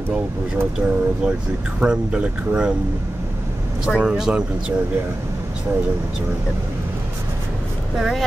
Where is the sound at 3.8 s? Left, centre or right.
Centre.